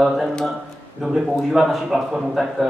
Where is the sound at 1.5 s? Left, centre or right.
Centre.